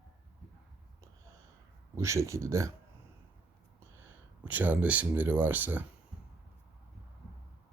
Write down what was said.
Bu şekilde uçağın resimleri varsa.